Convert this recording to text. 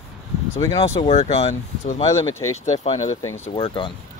So we can also work on, so with my limitations, I find other things to work on.